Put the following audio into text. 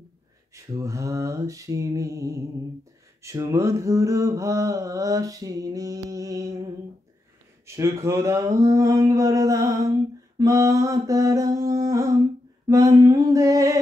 সুহাসিনী সুমধুর ভাসিনী, সুখদাং বরদাং মাতরম বন্দে।